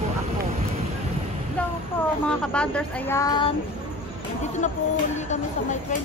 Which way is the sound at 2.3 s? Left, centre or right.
Centre.